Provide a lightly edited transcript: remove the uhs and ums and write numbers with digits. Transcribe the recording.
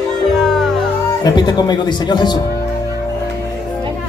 Repite conmigo, dice: Señor Jesús.